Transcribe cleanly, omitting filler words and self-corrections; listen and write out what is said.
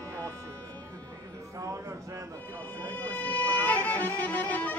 Kao ona žena, kao se rekao si.